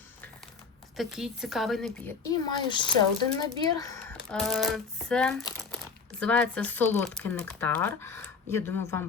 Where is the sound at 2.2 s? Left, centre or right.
Centre.